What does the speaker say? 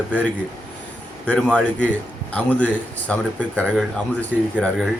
பேருக்கு பெருமாளுக்கு அமுது சமர்ப்பிக்கிறார்கள், அமுது சேவிக்கிறார்கள்.